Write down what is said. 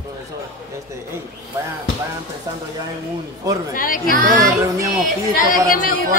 Profesor, hey, vayan pensando ya en un uniforme. ¿Sabe qué? Y todos reuníamos pisto para el uniforme.